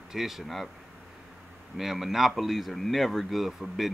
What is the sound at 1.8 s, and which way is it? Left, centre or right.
Speech, centre.